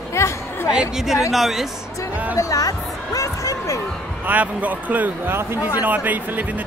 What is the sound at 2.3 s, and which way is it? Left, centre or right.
Speech, left.